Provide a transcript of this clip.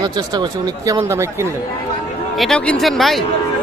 চেষ্টা করছি উনি কেমন দামে কিনলেন। এটাও কিনছেন ভাই?